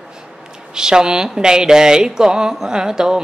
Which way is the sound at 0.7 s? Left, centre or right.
Centre.